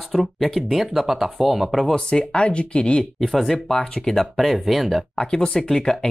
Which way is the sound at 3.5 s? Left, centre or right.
Centre.